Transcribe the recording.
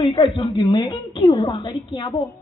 伊该尊敬呢？紧叫啦！来，你惊无？